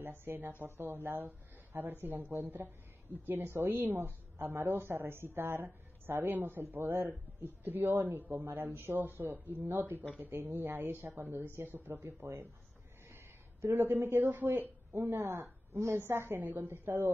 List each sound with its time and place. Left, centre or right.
0.0 s a woman's voice: right
4.5 s a woman's voice: right
13.1 s a sound: right
14.3 s speech: right
15.0 s a woman's voice: right
16.3 s a woman's voice: right